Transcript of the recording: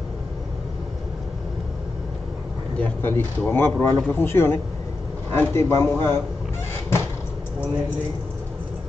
Ya está listo. Vamos a probar lo que funcione. Antes vamos a ponerle.